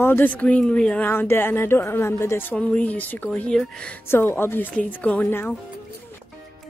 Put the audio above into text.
All this greenery around it, and I don't remember this one. We used to go here, so obviously it's gone now.